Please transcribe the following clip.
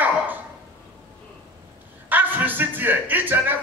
As we sit here, each and every